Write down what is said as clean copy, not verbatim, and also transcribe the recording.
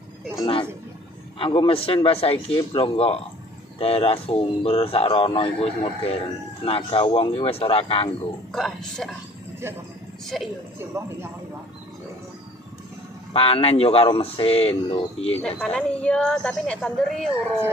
Tenaga. Anggo mesin, Mbak, saiki blonggok daerah Sumber sakrono iku wis modern. Tenaga wong iki wis ora kanggo. Gak asik ah. Sik yo. Panen yo karo mesin lho, piye? Nek panen iya, tapi nek tandur iki urung.